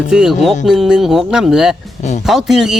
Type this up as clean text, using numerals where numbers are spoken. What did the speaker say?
ซื้อ6116น้ำเหนือ เขาถือ